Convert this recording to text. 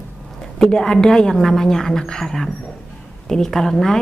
Tidak ada yang namanya anak haram. Jadi karena